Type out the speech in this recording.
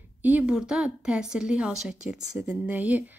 İ burada təsirli hal şəkilçisidir. Nəyi?